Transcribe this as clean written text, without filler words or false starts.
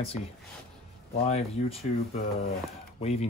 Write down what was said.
Live YouTube wavy.